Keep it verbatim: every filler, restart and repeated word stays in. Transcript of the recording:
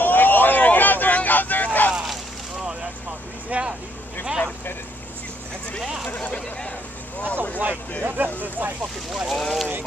Oh, there it comes, there it comes, there it comes! Oh, that's hot. He's half. He's half. That's a white, dude. That's a fucking white. Oh.